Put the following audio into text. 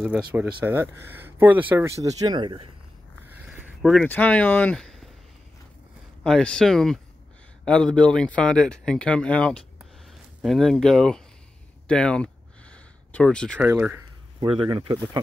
The best way to say that, for the service of this generator. We're going to tie on, I assume, out of the building, find it, and come out, and then go down towards the trailer where they're going to put the pump.